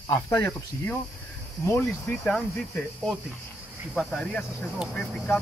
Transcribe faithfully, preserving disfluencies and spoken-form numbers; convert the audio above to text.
Αυτά για το ψυγείο. Μόλις δείτε, αν δείτε ότι η μπαταρία σας εδώ πέφτει κάτω.